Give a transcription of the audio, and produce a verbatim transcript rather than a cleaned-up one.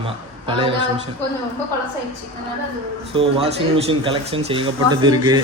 பழைய washing machine. கொஞ்சம் ரொம்ப பழசாயிடுச்சு, அதனால அது. So washing machine collections ஏகப்பட்டது இருக்குது.